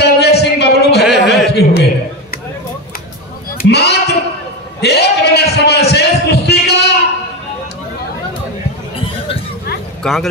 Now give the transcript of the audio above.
संजय सिंह बबलू भैया बैठे हुए हैं। मात्र 1 मिनट समय शेष कुश्ती का। कहाँ?